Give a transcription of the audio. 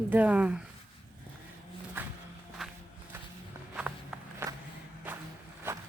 Да.